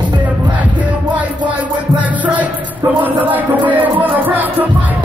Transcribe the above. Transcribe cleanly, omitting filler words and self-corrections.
They're black and white, white with black stripe. The ones I like to wear when I rap the mic.